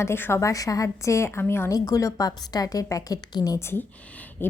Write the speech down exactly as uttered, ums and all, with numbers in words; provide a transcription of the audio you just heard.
আমাদের সবার সাহায্যে আমি অনেকগুলো পাপস্টার্টের প্যাকেট কিনেছি।